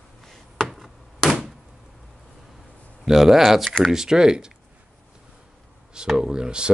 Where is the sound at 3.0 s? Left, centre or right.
Centre.